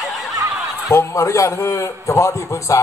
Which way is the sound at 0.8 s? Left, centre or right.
Left.